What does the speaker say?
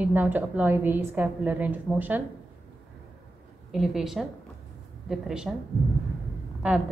Now to apply the scapular range of motion, elevation, depression, abduction.